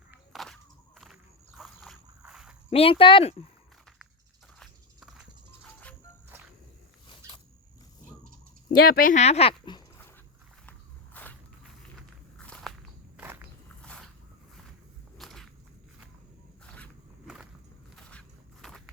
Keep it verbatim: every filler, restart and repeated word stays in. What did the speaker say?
มียังเต้น อย่าไปหาผัก